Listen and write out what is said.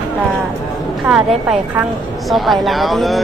ລະຖ້າໄດ້ໄປຄັ້ງຕໍ່ໄປ ຫຼານກໍຈະເຮັດໃຫ້